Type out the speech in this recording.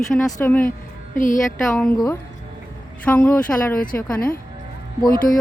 Mission আশ্রমেরই একটা অঙ্গ, সংগ্রহশালা রয়েছে ওখানে, বইটই।